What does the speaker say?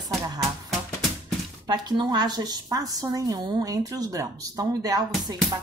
Essa garrafa, para que não haja espaço nenhum entre os grãos. Então, o ideal é você ir